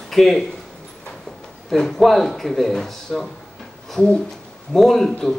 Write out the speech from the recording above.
Che per qualche verso fu molto